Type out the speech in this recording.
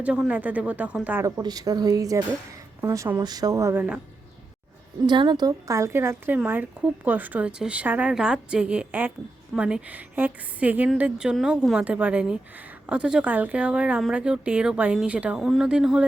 যখন ন্যাতা দেবো তখন তো আরও পরিষ্কার হয়েই যাবে, কোনো সমস্যাও হবে না। জানো তো, কালকে রাত্রে মায়ের খুব কষ্ট হয়েছে, সারা রাত জেগে এক সেকেন্ডের জন্য ঘুমাতে পারেনি। অথচ কালকে আবার আমরা কেউ টেরও পাইনি সেটা। অন্যদিন হলে।